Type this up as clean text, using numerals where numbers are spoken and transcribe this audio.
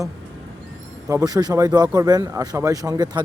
তো অবশ্যই সবাই দোয়া করবেন আর সবাই সঙ্গে থাকবেন।